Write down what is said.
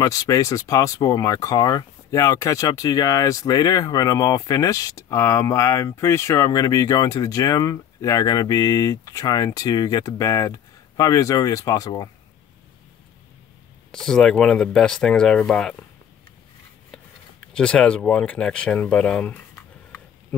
Much space as possible in my car. Yeah, I'll catch up to you guys later when I'm all finished. I'm pretty sure I'm going to be going to the gym. Yeah, I'm going to be trying to get to bed probably as early as possible. This is like one of the best things I ever bought. Just has one connection, but.